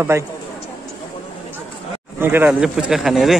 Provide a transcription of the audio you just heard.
By. यहाँ केटाहरूले चाहिँ पुच्का खाने अरे।